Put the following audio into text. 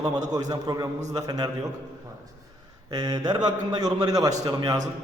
Olamadık. O yüzden programımız da Fener'de yok. Maalesef. Derbi hakkında yorumlarıyla başlayalım Yağız'ın.